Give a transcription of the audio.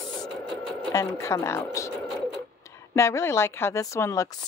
And come out. Now I really like how this one looks.